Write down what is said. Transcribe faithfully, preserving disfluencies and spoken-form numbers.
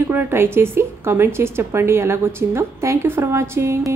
కూడా ట్రై చేసి కామెంట్ చేసి చెప్పండి ఎలాగొచ్చిందో. Thank you for watching.